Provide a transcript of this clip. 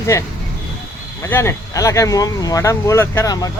છે મજા ને? અલા, કઈ મોઢામાં બોલત ખરા.